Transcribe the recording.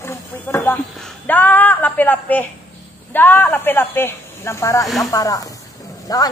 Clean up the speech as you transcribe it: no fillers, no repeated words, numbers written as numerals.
Rumpuik ko lah. Ndak lapeh-lapeh. Ndak lapeh-lapeh. Ilang parak, ilang parak. Ndak.